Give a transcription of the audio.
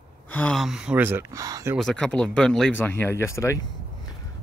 Where is it? There was a couple of burnt leaves on here yesterday.